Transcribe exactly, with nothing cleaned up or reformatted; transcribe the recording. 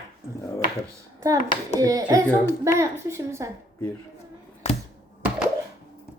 Ya bakarız. Tamam. E, en son ben yapmışım, şimdi sen. Bir.